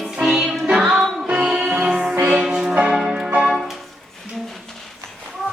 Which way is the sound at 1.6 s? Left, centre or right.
Right.